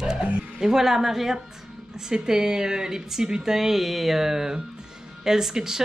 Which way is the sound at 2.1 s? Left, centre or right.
Centre.